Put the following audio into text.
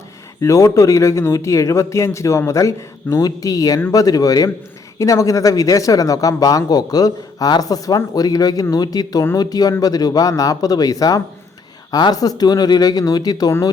ലോട്ട് ഒരു കിലോയ്ക്ക് 175 രൂപ മുതൽ 180 രൂപ വരെ. ഇനി നമുക്ക് ഇന്നത്തെ വിദേശ വില നോക്കാം. ബാങ്കോക്ക് RSS 1 ഒരു കിലോയ്ക്ക് 199 രൂപ 40 പൈസ. RSS 2-ന് ഒരു കിലോയ്ക്ക് 190.